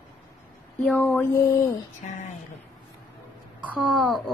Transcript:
โยเย ใช่ลูก คอ